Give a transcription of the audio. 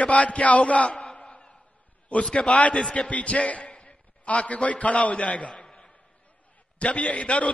बाद क्या होगा? उसके बाद इसके पीछे आके कोई खड़ा हो जाएगा। जब ये इधर।